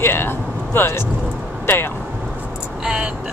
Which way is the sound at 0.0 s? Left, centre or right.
Left.